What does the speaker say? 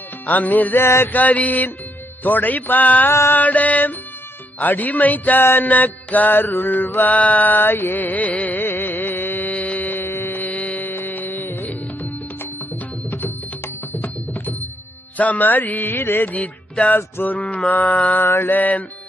அமிர்த கவி தொடைபாட அடிமை தனக்கருள்வாயே. சமரீரெதித்த துர்மாள.